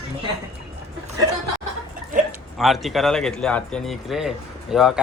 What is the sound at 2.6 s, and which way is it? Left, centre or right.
Speech, centre.